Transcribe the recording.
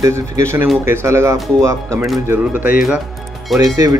Specification है वो कैसा लगा आपको, वो आप कमेंट में ज़रूर बताइएगा। और ऐसे।